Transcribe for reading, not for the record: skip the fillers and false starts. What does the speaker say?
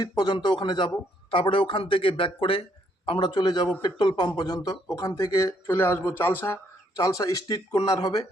পর্যন্ত ওখানে যাব। তারপরে ওখান থেকে ব্যাক করে আমরা চলে যাব পেট্রোল পাম্প পর্যন্ত। ওখান থেকে চলে আসবো চালসা, চালসা স্ট্রিট কর্নার হবে।